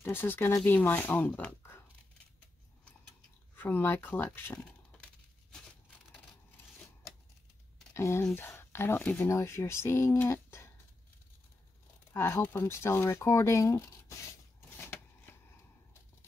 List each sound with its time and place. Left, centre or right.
0.0 s speech: left
3.5 s speech: left
4.6 s a sound: centre
7.9 s speech: left
9.0 s speech: left
9.3 s speech: left
10.2 s a sound: left
12.1 s speech: left
14.8 s shuffling cards: left